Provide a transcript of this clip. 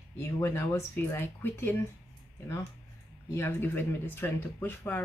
Even when I was feel like quitting, you know, He has given me the strength to push forward.